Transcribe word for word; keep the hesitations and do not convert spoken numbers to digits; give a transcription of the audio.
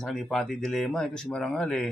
Ni Patty Dilema, ito si Marangal eh.